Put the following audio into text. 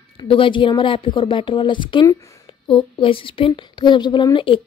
तो गाइस ये हमारा एपिक और बैटर वाला स्किन, वो गाइस स्पिन। तो सबसे पहले हमने एक